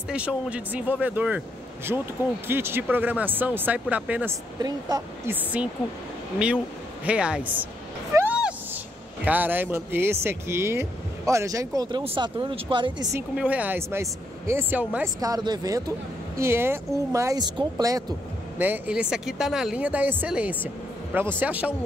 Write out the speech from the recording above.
PlayStation 1 de desenvolvedor, junto com o kit de programação, sai por apenas 35 mil reais. Caralho, mano, esse aqui... Olha, eu já encontrei um Saturno de 45 mil reais, mas esse é o mais caro do evento e é o mais completo, né? Esse aqui tá na linha da excelência. Pra você achar um